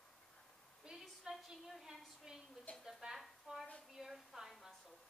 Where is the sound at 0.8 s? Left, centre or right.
Centre.